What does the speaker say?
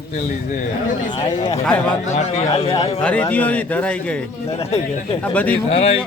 પેલી છે. કાંઈ વાંધો નહીં. ધરી દ્યો, ઈ ધરાઈ ગઈ. આ બધી મૂકી ધરાઈ.